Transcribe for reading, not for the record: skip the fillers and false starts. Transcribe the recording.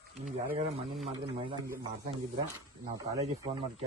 ನಿಮ್ಗೆ ಯಾರಿಗಾರ ಮಣ್ಣಿನ ಮಾದರಿ ಮೈದಾನ ಮಾಡ್ಸಂಗಿದ್ರೆ ನಾವು ಕಾಲೇಜಿಗೆ ಫೋನ್ ಮಾಡಿ.